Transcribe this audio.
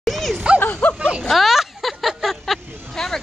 Oh, hi. Camera.